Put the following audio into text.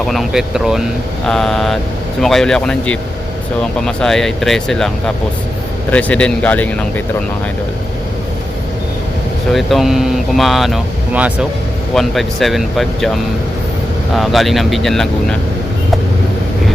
Ako ng Petron at sumakay ulit ako ng jeep. So ang pamasahe ay 13 lang, tapos 13 din galing ng Petron, mga idol. So itong pumasok 1575 jam, galing ng Biñan, Laguna.